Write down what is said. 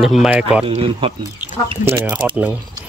នេះម៉ែគាត់ ហត់ ហ្នឹងហត់ហ្នឹង។